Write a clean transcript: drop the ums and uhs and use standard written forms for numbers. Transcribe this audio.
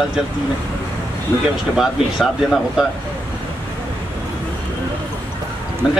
चलती है, क्योंकि उसके बाद में हिसाब देना होता है। मैंने।